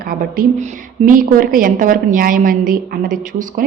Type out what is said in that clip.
కాబట్టి మీ కోరిక ఎంతవరకు న్యాయమైంది అన్నది చూసుకొని.